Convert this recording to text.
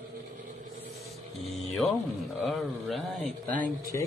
Yun, alright. Time check.